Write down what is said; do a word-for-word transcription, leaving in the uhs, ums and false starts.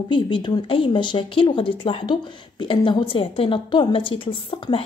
به بدون اي مشاكل، وغادي تلاحظوا بانه تيعطينا الطعم ما تيتلصق ما.